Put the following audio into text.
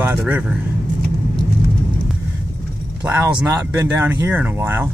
By the river. Plow's not been down here in a while.